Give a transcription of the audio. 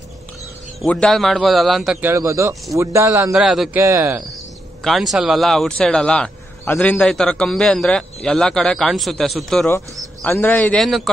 ವುಡ್ಡಲ್ಲಿ ಮಾಡ್ಬೋದಲ್ಲ ಅಂತ ಕೇಳ್ಬೋದು. ವುಡ್ಡಲ್ಲಿ ಅಂದರೆ ಅದಕ್ಕೆ ಕಾಣಿಸಲ್ವಲ್ಲ ಔಟ್ಸೈಡಲ್ಲ, ಅದರಿಂದ ಈ ಥರ ಕಂಬಿ ಅಂದರೆ ಎಲ್ಲ ಕಡೆ ಕಾಣಿಸುತ್ತೆ ಸುತ್ತೂರು. ಅಂದರೆ ಇದೇನು.